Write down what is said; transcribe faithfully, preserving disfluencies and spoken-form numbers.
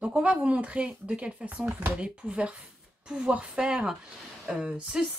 Donc on va vous montrer de quelle façon vous allez pouvoir, pouvoir faire euh, ceci.